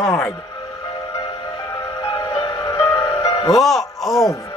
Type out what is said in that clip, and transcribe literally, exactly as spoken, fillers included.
God. Oh, oh.